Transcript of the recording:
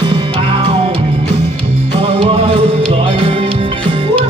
Bound by wild desire.